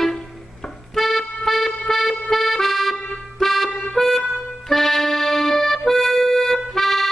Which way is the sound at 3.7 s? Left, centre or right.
Centre.